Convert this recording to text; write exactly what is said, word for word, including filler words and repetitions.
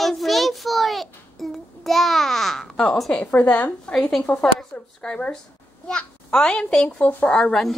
I'm thankful for that. Oh, okay. For them? Are you thankful for our subscribers? Yeah. I am thankful for our run.